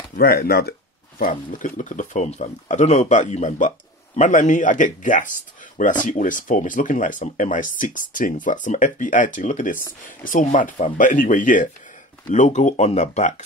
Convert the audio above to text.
Right, now, fam, look at the foam, fam. I don't know about you, man, but man like me, I get gassed when I see all this foam. It's looking like some MI6 thing. It's like some FBI thing. Look at this. It's all mad, fam. But anyway, yeah. Logo on the back.